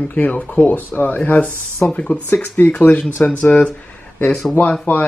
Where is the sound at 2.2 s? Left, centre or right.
Left.